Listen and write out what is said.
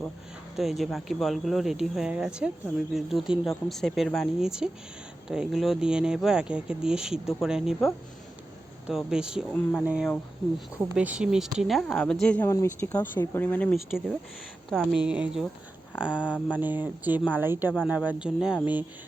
তো এই যে বাকি বলগুলো রেডি হয়ে গেছে। তো আমি 2-3 রকম শেপের বানিয়েছি। তো এগুলো দিয়ে নেব, একে একে দিয়ে সিদ্ধ করে নেব। তো বেশি মানে খুব বেশি মিষ্টি না, আবার যে যেমন মিষ্টি খাও সেই পরিমাণে মিষ্টি দেবে। তো আমি এই যে মানে যে মালাইটা বানাবার জন্যে আমি।